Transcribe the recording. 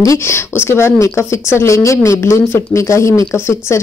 उसके बाद makeup fixer लेंगे, मेबलिन फिटमी का ही मेकअप फिक्सर।